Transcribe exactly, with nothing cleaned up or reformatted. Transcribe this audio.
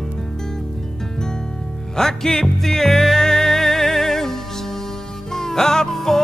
I keep the ends out for.